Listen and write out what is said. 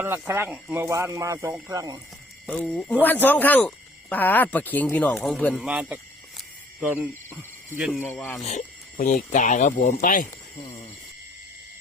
ละครั้งเมื่อวานมาสองครั้ง เมื่อวานสองครั้งปาดปลาเข็งพี่น้องของเพื่อน มาแต่ จน เย็นเมื่อวาน พญากาครับผมไป อืม